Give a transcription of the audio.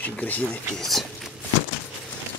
Очень красивый перец.